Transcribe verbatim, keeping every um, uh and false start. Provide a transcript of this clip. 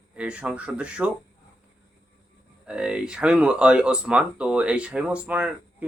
সংসদ সদস্য এই শামীম ওসমান। তো এই শামীম ওসমানের।